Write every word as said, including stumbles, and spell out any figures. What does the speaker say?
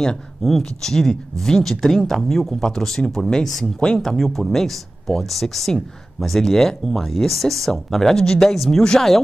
Um que tire vinte, trinta mil com patrocínio por mês, cinquenta mil por mês? Pode ser que sim, mas ele é uma exceção. Na verdade, de dez mil já é